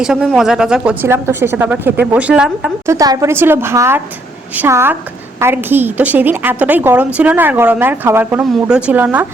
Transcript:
এই সময় মজা টজা করছিলাম। তো শেষে তারপর খেতে বসলাম। তো তারপরে ছিল ভাত, শাক আর ঘি। তো সেদিন এতটাই গরম ছিল না, আর গরমে আর খাওয়ার কোনো মুডও ছিল না।